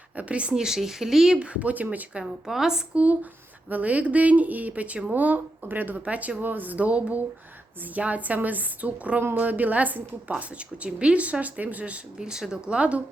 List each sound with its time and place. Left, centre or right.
0.2 s speech: right
0.5 s speech: centre
1.4 s speech: right
2.2 s speech: centre
2.9 s speech: right
10.8 s speech: right
12.2 s speech: centre